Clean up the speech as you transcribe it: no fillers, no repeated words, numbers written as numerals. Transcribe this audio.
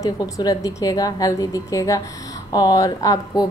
ही खूबसूरत दिखेगा, हेल्दी दिखेगा और आपको।